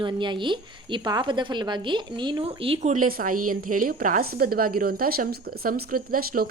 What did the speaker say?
ಅನ್ಯಾಯಿ, ಈ ಪಾಪದ ಫಲವಾಗಿ ನೀನು ಈ ಕೂಡಲೇ ಸಾಯಿ ಅಂತ ಹೇಳಿ ಪ್ರಾಸಬದ್ಧವಾಗಿರುವಂಥ ಸಂಸ್ಕೃತದ ಶ್ಲೋಕ.